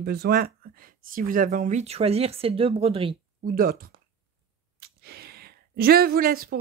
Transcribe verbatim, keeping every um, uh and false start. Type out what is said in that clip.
Besoin si vous avez envie de choisir ces deux broderies ou d'autres. Je vous laisse pour